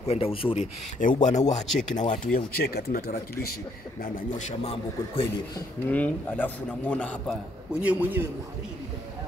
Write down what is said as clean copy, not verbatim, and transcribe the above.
Kwenda uzuri. Huyu bwana huwa hacheki na watu, yeye hucheka tu na tarakilishi na ananyosha mambo kweli kweli. Alafu namuona hapa mwenyewe mwenyewe mhariri.